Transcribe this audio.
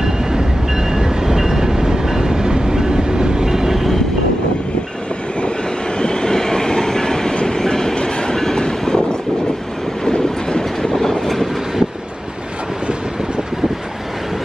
(no speech)